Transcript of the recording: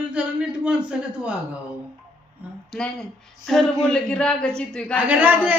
जरा नीट माणसागत वागावं. हा? नाही नाही, खरं बोललं की रागच येतोय काय करावं? अगं राज.